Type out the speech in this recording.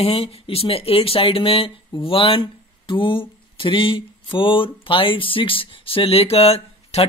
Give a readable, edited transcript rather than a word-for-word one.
हैं। इसमें एक साइड में 1 2 3 4 5 6 से लेकर।